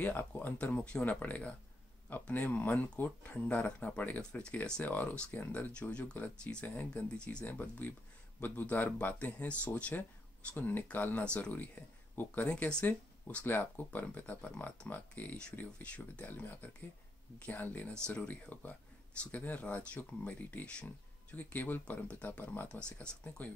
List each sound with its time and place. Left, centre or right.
0.0 s speech: left
4.2 s speech: centre
4.8 s speech: left
12.4 s speech: centre
18.0 s speech: centre
18.3 s speech: left